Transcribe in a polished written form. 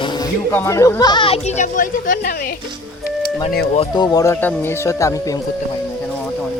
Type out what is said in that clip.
View কামানোর জন্য সব কিছু করতে হয়। বলছে তোর নামে। মানে অত বড় একটা মেয়ের সাথে আমি প্রেম করতে পারি না, কেন আমাকে অনেক।